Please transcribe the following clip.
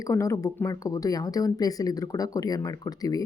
ಅನ್ನೋರು ಬುಕ್ ಮಾಡ್ಕೋಬೋದು. ಯಾವುದೇ ಒಂದು ಪ್ಲೇಸಲ್ಲಿ ಇದ್ರೂ ಕೂಡ ಕೊರಿಯರ್ ಮಾಡ್ಕೊಡ್ತೀವಿ.